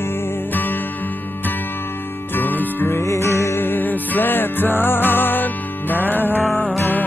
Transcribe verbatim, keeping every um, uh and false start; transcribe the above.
'Twas grace that taught my heart.